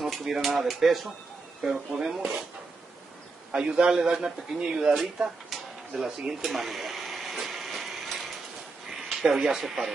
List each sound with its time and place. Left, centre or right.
0.0 s speech: centre
3.5 s speech: centre
5.5 s a sound: centre
8.9 s speech: centre